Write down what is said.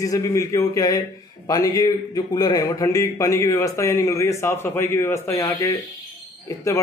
से भी मिलके वो क्या है, पानी के जो कूलर हैं वो ठंडी पानी की व्यवस्था यहाँ नहीं मिल रही है, साफ़ सफाई की व्यवस्था यहाँ के इतने।